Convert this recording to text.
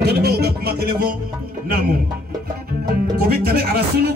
Dɔnnibaaw bɛ kuma kelen fɔ. Naamu. Ko bɛ kali arasulu.